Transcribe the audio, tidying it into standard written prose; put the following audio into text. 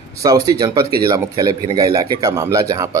श्रावस्ती जनपद के जिला मुख्यालय भिनगा इलाके का मामला, जहां पर।